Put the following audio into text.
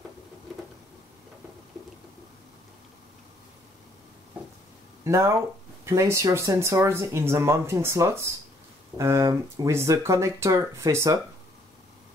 Now place your sensors in the mounting slots with the connector face up.